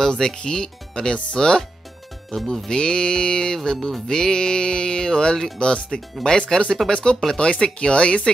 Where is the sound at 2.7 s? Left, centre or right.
Centre.